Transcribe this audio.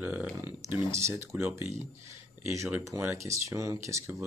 2017 Couleur Pays et je réponds à la question: qu'est-ce que